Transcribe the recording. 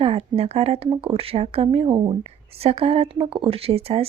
घरात नकारात्मक ऊर्जा कमी होऊन सकारात्मक ऊर्जेचा.